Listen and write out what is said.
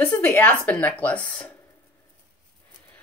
This is the Aspen necklace.